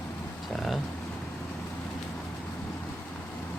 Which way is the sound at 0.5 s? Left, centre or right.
Centre.